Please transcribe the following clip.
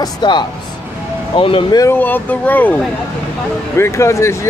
Stops on the middle of the road because it's